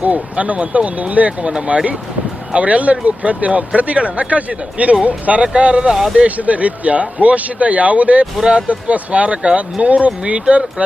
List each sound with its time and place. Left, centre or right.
0.0 s speech: right